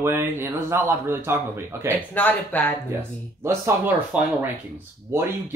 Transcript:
Away, and there's not a lot to really talk about. Okay. It's not a bad movie. Yes. Let's talk about our final rankings. What do you